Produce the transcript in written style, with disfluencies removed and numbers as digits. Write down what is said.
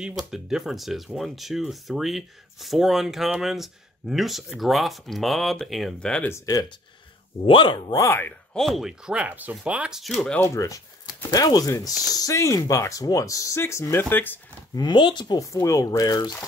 What the difference is. 1, 2, 3, 4 uncommons, Noose Groff Mob, and that is it. What a ride! Holy crap. So box 2 of Eldritch. That was an insane box 1. 6 mythics, multiple foil rares.